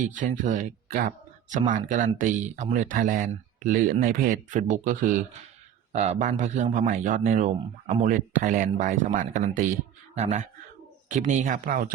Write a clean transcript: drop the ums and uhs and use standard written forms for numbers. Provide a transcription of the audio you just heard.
อีกเช่นเคยกับสมานการันตีอ m มูเลตไทยแลนด์หรือในเพจ Facebook ก็คือ บ้านพระเครื่องพระใหม่ยอดนิยมอ m มูเลตไทยแลนด์ by สมานการันตีนะครับนะ คลิปนี้ครับเราจะ